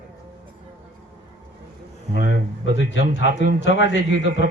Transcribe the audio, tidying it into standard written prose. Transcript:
બધું જમ થતું એમ થવા દેજો તો.